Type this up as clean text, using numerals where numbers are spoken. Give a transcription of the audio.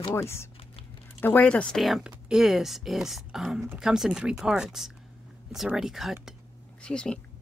Voice. The way the stamp is it comes in three parts. It's already cut. Excuse me.